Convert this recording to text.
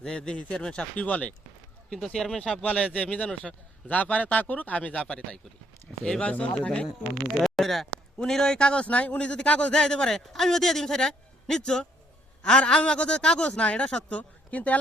যে দেখি চেয়ারম্যান সাহেব কি বলে, কিন্তু চেয়ারম্যান সাহেব বলে যে মিজানুর সাহেব যা পারে তা করুক, আমি যা পারি তাই করি। এইভাবে চলতে থাকে। উনির ওই কাগজ নাই, উনি যদি কাগজ দেয় দিতে পারে আমিও দিয়ে দিম সেটা নিশ্চয়। আর আমার কাছে কাগজ নাই এটা সত্য, কিন্তু।